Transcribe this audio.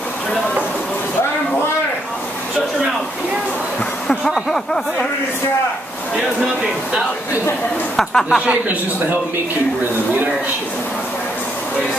Let him play. Shut your mouth. See what he's got. He has nothing. The shaker's just to help me keep rhythm, you know? Shit.